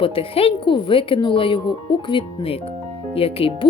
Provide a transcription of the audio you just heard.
Потихеньку викинула його у квітник, який був.